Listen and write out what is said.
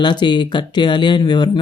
ఎలా కట్ చేయాలి అని వివరంగా.